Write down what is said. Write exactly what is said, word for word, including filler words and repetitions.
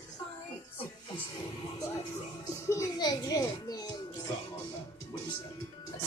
He said Thought a lot about what you said.